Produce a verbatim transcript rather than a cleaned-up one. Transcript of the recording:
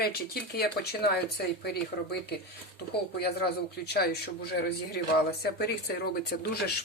Речі, тільки я починаю цей пиріг робити, духовку я зразу включаю, щоб уже розігрівалася. Пиріг цей робиться дуже швидко.